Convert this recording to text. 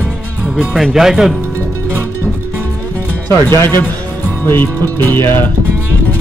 My good friend Jacob. Sorry Jacob, we put the